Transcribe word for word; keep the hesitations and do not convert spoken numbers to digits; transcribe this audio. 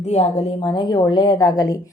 ವೃದ್ಧಿಯಾಗಲಿ, ಮನೆಗೆ ಒಳ್ಳೆಯದಾಗಲಿ.